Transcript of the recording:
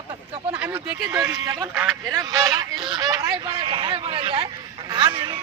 তখন আমি দেখে দৌড় দিচ্ছি, তখন এরা গলা এরকম বাড়ায় বাড়ায় বাড়ায় বাড়ায় যায় আর এরকম।